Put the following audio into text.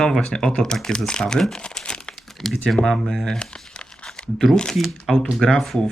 Są właśnie oto takie zestawy, gdzie mamy druki autografów.